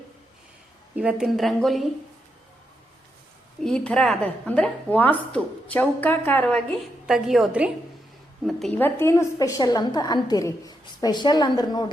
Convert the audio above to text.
ಇವತ್ತಿನ ರಂಗೋಲಿ ಈ ಥರ ಅದ. ಅಂದ್ರೆ ವಾಸ್ತು ಚೌಕಾಕಾರವಾಗಿ ತೆಗಿಯೋದ್ರಿ. ಮತ್ತು ಇವತ್ತೇನು ಸ್ಪೆಷಲ್ ಅಂತ ಅಂತೀರಿ. ಸ್ಪೆಷಲ್ ಅಂದ್ರೆ ನೋಡ್ರಿ.